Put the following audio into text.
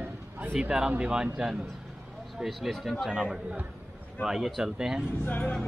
Sitaram Diwan Chand, specialist in chana bhatura. तो आइए चलते हैं।